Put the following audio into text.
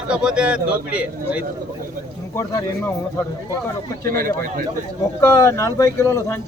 కాకపోతే దోపిడీ. ఇంకోటి సార్, ఎన్నో ఒక్క చిన్న చెప్పండి. ఒక్క 40 కిలోల సంచి.